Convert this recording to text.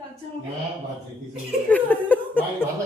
হ্যাঁ, বাজে কিছু। ভাই ভালো।